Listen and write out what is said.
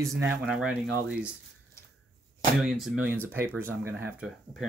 Using that when I'm writing all these millions and millions of papers I'm going to have to apparently.